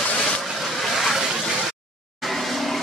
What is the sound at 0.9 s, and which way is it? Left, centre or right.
Vehicle, centre.